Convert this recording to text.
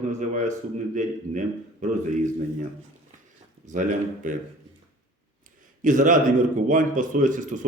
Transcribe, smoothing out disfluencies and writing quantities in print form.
Називає судний день днем розрізнення. Залян П. І заради міркувань по совісті стосовно.